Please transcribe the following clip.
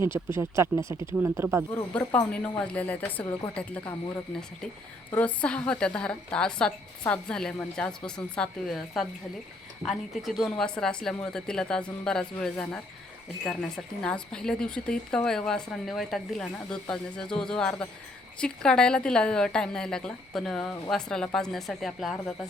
ह्यांच्या पुशा चाटण्यासाठी ठेवून नंतर बाजू. बरोबर 8:45 वाजलेलं आहे. त्या सगळं गोठ्यातलं काम उरकण्यासाठी रोज 6 होत्या धारा, तर आज 7 झाल्या, म्हणजे आजपासून 7 झाले. आणि त्याचे 2 वासरं असल्यामुळं तर तिला तर अजून बराच वेळ जाणार हे करण्यासाठी. ना आज पहिल्या दिवशी तर इतका वासरांनी वैताग दिला ना दूध पाजण्याचा, जवळजवळ अर्धा चिक काढायला तिला टाईम नाही लागला, पण वासराला पाजण्यासाठी आपला अर्धा तास.